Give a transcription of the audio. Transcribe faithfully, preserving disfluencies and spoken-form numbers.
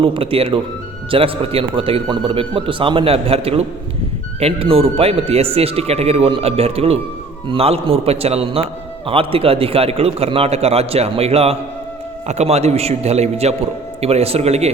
ಪ್ರತಿ ಎರಡು ಜೆರಾಕ್ಸ್ ಪ್ರತಿಯನ್ನು ಕೂಡ ತೆಗೆದುಕೊಂಡು ಬರಬೇಕು. ಮತ್ತು ಸಾಮಾನ್ಯ ಅಭ್ಯರ್ಥಿಗಳು ಎಂಟುನೂರು ರೂಪಾಯಿ ಮತ್ತು S C S T category one ಅಭ್ಯರ್ಥಿಗಳು ನಾಲ್ಕುನೂರು ರೂಪಾಯಿ ಚಲನನ್ನು ಆರ್ಥಿಕ ಅಧಿಕಾರಿಗಳು, ಕರ್ನಾಟಕ ರಾಜ್ಯ ಮಹಿಳಾ ಅಕ್ಕಮಹಾದೇವಿ ವಿಶ್ವವಿದ್ಯಾಲಯ, ವಿಜಯಪುರ ಇವರ ಹೆಸರುಗಳಿಗೆ.